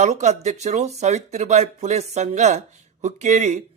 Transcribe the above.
ತಾಲೂಕಾಧ್ಯಕ್ಷರು, ಸಾವಿತ್ರಿಬಾಯಿ ಫುಲೆ ಸಂಘ, ಹುಕ್ಕೇರಿ.